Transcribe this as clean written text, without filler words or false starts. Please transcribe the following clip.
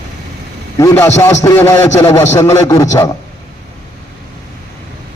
ഇതിന്റെ അശാസ്ത്രീയമായ ചില വശങ്ങളെക്കുറിച്ചാണ്.